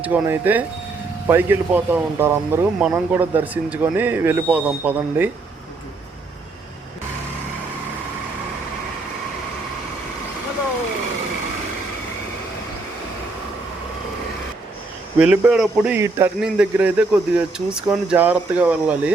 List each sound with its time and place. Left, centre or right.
0.0 s a man's voice: centre
15.2 s speech: centre